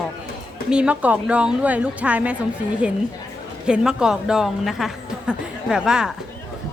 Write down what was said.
มีมะกอกดองด้วยลูกชายแม่สมศรีเห็นมะกอกดองนะคะ แบบว่า